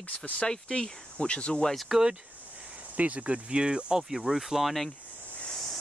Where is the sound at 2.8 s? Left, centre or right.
Right.